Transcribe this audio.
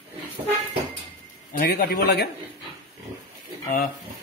এনেকৈ কাটিব লাগে।